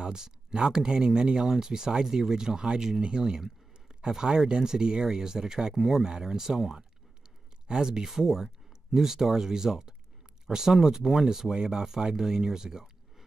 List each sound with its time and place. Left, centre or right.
0.0 s speech: centre